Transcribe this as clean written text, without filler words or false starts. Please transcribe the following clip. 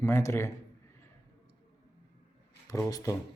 Метри просто.